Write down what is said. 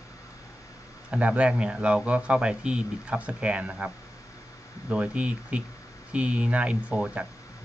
อันดับแรกเนี่ยเราก็เข้าไปที่ Bitkub Scan นะครับ โดยที่คลิกที่หน้า Info จาก